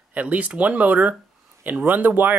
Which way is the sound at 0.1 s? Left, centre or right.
Right.